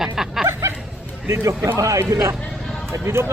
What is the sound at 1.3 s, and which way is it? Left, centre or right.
Speech, right.